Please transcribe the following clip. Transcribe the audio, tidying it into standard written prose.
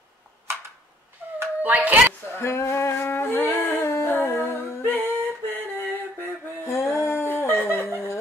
Like.